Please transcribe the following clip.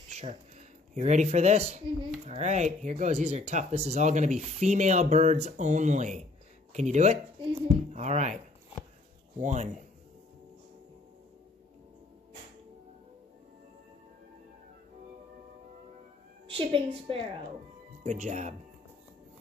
Sure. You ready for this? Mm-hmm. All right, here goes. These are tough. This is all going to be female birds only. Can you do it? Mm-hmm. All right. One. Chipping sparrow. Good job.